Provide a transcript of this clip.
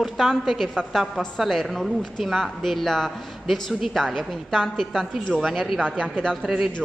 Importante che fa tappa a Salerno, l'ultima del Sud Italia, quindi tanti e tanti giovani arrivati anche da altre regioni.